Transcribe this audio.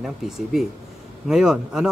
Ng PCB. Ngayon, ano